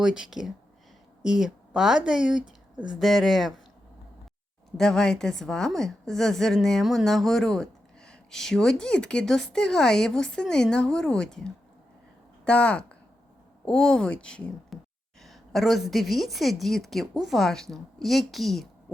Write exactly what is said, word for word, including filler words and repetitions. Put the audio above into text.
Очки і падають з дерев. Давайте з вами зазирнемо на город. Що, дітки, достигає восени на городі? Так, овочі. Роздивіться, дітки, уважно, які.